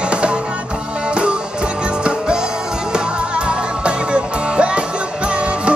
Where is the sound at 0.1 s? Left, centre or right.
Right.